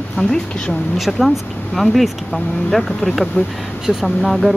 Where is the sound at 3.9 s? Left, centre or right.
Centre.